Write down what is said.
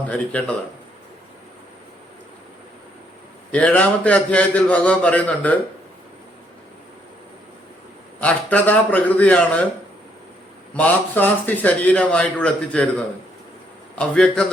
ധരിക്കേണ്ടതാണ്. ഏഴാമത്തെ അധ്യായത്തിൽ ഭഗവാൻ പറയുന്നുണ്ട്, അഷ്ടതാ പ്രകൃതിയാണ് മാംസാസ്ഥി ശരീരമായിട്ടിവിടെ എത്തിച്ചേരുന്നത്. അവ്യക്തം.